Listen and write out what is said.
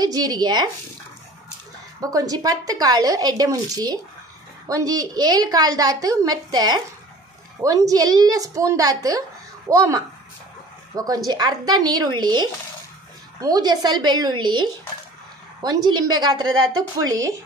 ಜೀರಿಗೆ, ಬೊಕೊಂಜಿ 10 ಕಾಳು ಎಡ್ಡೆ ಮುಂಚಿ, ಒಂಜಿ 7 ಕಾಳು ದಾತು ಮೆತ್ತೆ, ಒಂಜಿ ಎಲ್ಲ ಸ್ಪೂನ್ ದಾತು ಓಮ, ಬೊಕೊಂಜಿ ಅರ್ಧ ನೀರುಳ್ಳಿ, 3 ಎಸಲ್ ಬೆಳ್ಳುಳ್ಳಿ, ಒಂಜಿ ಲಿಂಬೆ ಗಾತ್ರದಾತು ಪುಳಿ.